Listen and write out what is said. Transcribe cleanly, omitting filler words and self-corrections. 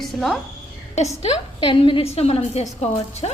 Just 10 మినిట్స్లో మనం చేసుకోవచ్చు.